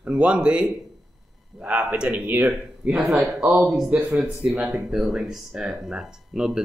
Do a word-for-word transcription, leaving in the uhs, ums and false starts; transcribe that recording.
And one day, ah, within a year, we have like all these different thematic buildings uh, mapped. Not.